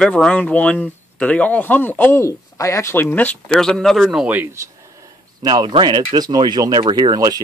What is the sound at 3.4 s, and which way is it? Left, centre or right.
Speech, centre.